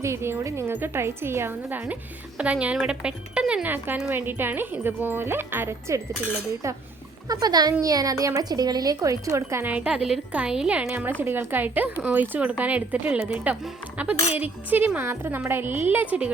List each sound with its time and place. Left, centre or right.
0.0 s speech: right
1.7 s speech: right
3.7 s speech: right
7.3 s speech: right
9.6 s speech: right
11.2 s speech: right